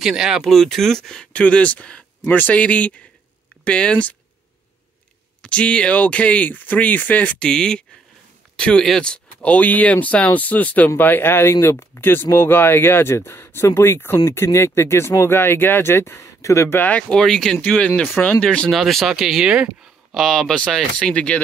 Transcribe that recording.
You can add Bluetooth to this Mercedes-Benz GLK 350 to its OEM sound system by adding the Gizmoguy gadget. Simply connect the Gizmoguy gadget to the back, or you can do it in the front. There's another socket here, but I think to get